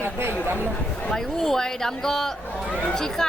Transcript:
ใบหูไอ้ดำก็ ฉีกขา